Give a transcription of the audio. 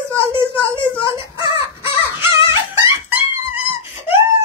This one, this one, this one. Ah, ah, ah.